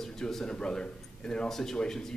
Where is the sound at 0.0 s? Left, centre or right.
Centre.